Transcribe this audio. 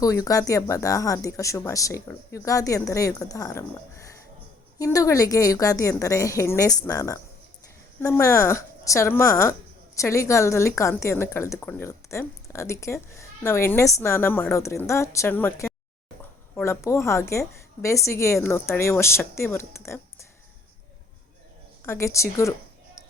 ಯುಗಾದಿ ಹಬ್ಬದ ಹಾರ್ದಿಕ ಶುಭಾಶಯಗಳು. ಯುಗಾದಿ ಅಂದರೆ ಯುಗದ ಆರಂಭ. ಹಿಂದೂಗಳಿಗೆ ಯುಗಾದಿ ಎಂದರೆ ಎಣ್ಣೆ ಸ್ನಾನ. ನಮ್ಮ ಚರ್ಮ ಚಳಿಗಾಲದಲ್ಲಿ ಕಾಂತಿಯನ್ನು ಕಳೆದುಕೊಂಡಿರುತ್ತದೆ. ಅದಕ್ಕೆ ನಾವು ಎಣ್ಣೆ ಸ್ನಾನ ಮಾಡೋದ್ರಿಂದ ಚರ್ಮಕ್ಕೆ ಹೊಳಪು ಹಾಗೆ ಬೇಸಿಗೆಯನ್ನು ತಡೆಯುವ ಶಕ್ತಿ ಬರುತ್ತದೆ. ಹಾಗೆ ಚಿಗುರು.